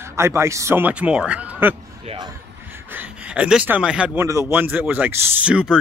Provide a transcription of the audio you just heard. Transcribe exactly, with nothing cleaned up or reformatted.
I buy so much more. Yeah. And this time I had one of the ones that was like super